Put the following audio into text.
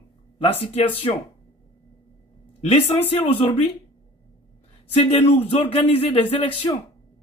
la situation. L'essentiel aujourd'hui, c'est de nous organiser des élections.